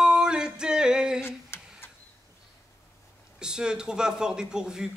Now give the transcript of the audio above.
L'été se trouva fort dépourvu.